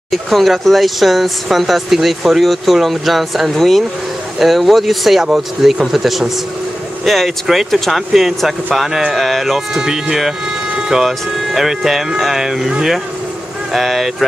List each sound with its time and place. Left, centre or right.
0.1 s speech: centre